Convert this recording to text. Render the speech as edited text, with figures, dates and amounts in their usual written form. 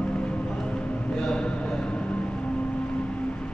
Yeah.